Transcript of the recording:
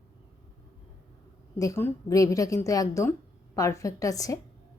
দেখুন, গ্রেভিটা কিন্তু একদম পারফেক্ট আছে।